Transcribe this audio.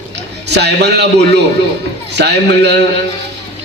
साहेबांना बोललो, साहेब म्हणलं.